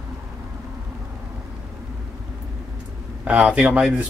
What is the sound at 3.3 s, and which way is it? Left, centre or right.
Speech, centre.